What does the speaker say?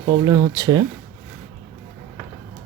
Problem হচ্ছে।